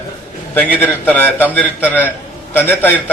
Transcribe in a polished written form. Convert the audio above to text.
ತಂಗಿದಿರಿರ್ತಾರೆ, ತಮ್ಮದಿರಿರ್ತಾರೆ, ತಂದೆ ತಾಯಿ ಇರ್ತಾರೆ.